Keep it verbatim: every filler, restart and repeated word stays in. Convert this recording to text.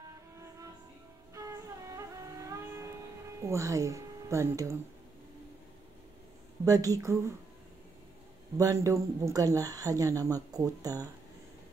Wahai Bandung, bagiku Bandung bukanlah hanya nama kota.